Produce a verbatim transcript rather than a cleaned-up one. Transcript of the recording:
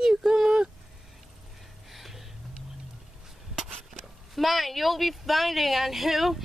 You come on. Mine, you'll be finding on who.